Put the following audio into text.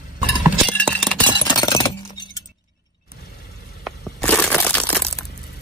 (no speech)